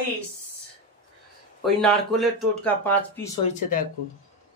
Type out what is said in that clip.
ওই নারকোলের টোটকা 5 পিস হয়েছে দেখো।